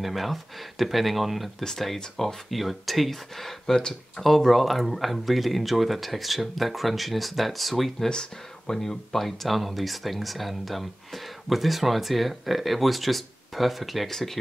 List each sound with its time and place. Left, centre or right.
0.0 s speech: centre
1.6 s speech: centre
2.5 s speech: centre
8.1 s speech: centre
8.7 s speech: centre